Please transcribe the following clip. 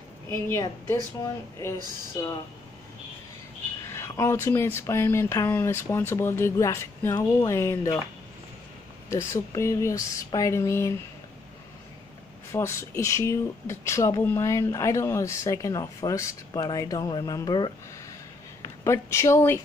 And yeah, this one is Ultimate Spider-Man Power and Responsibility graphic novel, and the Superior Spider-Man first issue, The Troubled Mind. I don't know the second or first, but I don't remember. But surely